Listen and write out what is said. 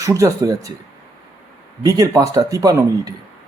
সূর্যাস্ত যাচ্ছে বিকেল 5টা 53 মিনিটে।